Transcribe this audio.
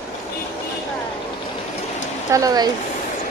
ચાલો ગાઈસ.